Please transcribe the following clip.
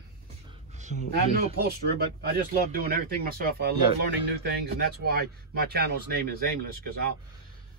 I'm no upholsterer, but I just love doing everything myself. I love learning new things, and that's why my channel's name is Aimless, because I'll